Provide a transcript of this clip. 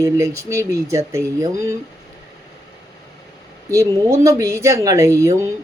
ലക്ഷ്മി ബീജത്തെയും ഈ മൂന്ന് ബീജങ്ങളെയും.